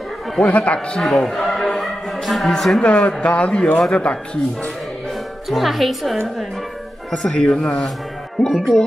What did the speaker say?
我看 Ducky 咯，以前的达利哦叫 Ducky。就是他黑色的那个人。他是黑人啊，很恐怖。